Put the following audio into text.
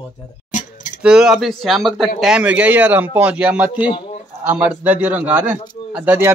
तो अभी शाम का टाइम हो गया यार, हम पहुंच गया मथी हमारे ददी घर। ददी।